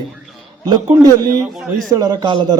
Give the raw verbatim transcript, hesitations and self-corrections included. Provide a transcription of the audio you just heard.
ಲಕ್ಕುಂಡಿಯಲ್ಲಿ ಹೊಯ್ಸಳರ ಕಾಲದ.